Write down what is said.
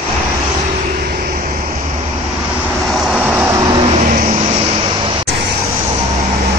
(no speech)